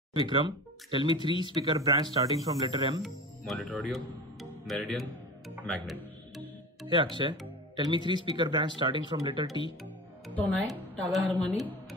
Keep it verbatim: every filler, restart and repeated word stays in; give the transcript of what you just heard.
Vikram, tell me three speaker brands starting from letter M. Monitor Audio, Meridian, Magnet. Hey Akshay, tell me three speaker brands starting from letter T. Tonai, Tava Harmony.